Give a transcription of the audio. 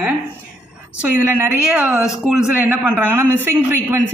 So இதில் நிறைய ஸ்கூல்ஸில் என்ன பண்ணுறாங்கன்னா மிஸ்ஸிங் ஃப்ரீக்வன்சி.